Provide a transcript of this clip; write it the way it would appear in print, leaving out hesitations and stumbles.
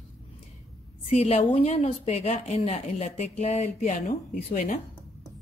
Si la uña nos pega en la tecla del piano y suena,